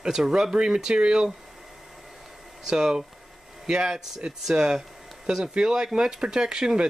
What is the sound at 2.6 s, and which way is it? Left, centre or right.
Speech, centre.